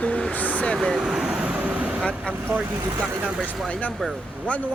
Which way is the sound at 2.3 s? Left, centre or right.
Left.